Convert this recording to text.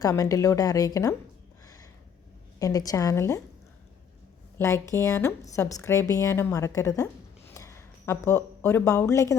കമൻറ്റിലൂടെ അറിയിക്കണം. എന്റെ ചാനൽ ലൈക്ക് ചെയ്യാനും സബ്സ്ക്രൈബ് ചെയ്യാനും മറക്കരുത്. അപ്പോൾ ഒരു ബൗളിലേക്ക്